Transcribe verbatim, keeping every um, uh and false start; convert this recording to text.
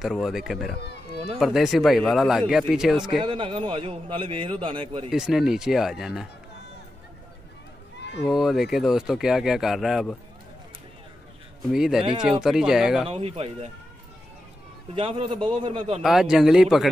वो देखे, मेरा परदेसी भाई वाला लग गया पीछे उसके। इसने नीचे आ जाना। वो देखे दोस्तों, क्या क्या कर रहा है। अब उम्मीद है नीचे उतर ही जाएगा। आज जंगली पकड़े।